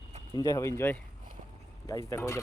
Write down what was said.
Enjoy হবে, enjoy. Guys দেখো ওই যে।